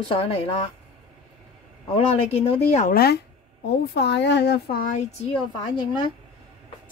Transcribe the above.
上嚟啦。好啦，你見到啲油呢，好快啊！佢個筷子個反應呢。